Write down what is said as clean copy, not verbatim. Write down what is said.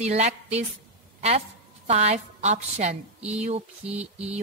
Select this F5 option, EUP,